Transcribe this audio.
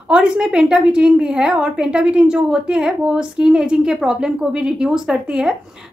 और इसमें पेंटाविटीन भी है और पेंटाविटीन जो होती है वो स्किन एजिंग के प्रॉब्लम को भी रिड्यूस करती है।